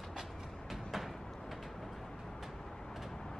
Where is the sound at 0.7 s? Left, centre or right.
Centre.